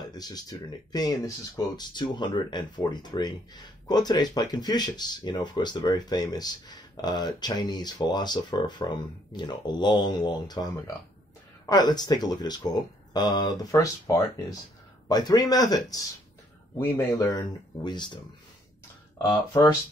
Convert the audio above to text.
This is Tutor Nick P, and this is quotes 243. Quote today is by Confucius, of course, the very famous Chinese philosopher from, a long, long time ago. All right, let's take a look at his quote. The first part is, by three methods, we may learn wisdom. First,